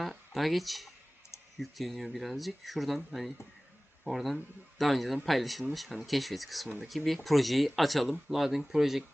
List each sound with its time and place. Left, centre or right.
0.0 s speech: centre